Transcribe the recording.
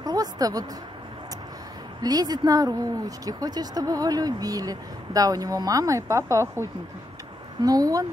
Просто вот лезет на ручки, хочет, чтобы его любили. Да, у него мама и папа охотники. Но он